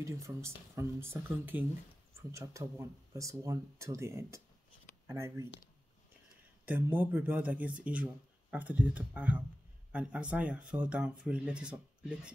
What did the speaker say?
Reading from 2 King, from chapter 1, verse 1 till the end. And I read. The mob rebelled against Israel after the death of Ahab, and Ahaziah fell down through the